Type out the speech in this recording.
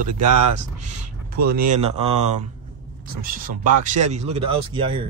The guys pulling in the some box Chevys. Look at the Oski out here.